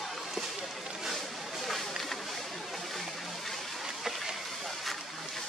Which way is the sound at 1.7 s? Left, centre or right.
Centre.